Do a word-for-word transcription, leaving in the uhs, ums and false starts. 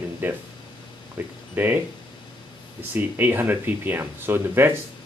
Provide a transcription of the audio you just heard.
Diff. Click day. You see eight hundred P P M. So in the veg.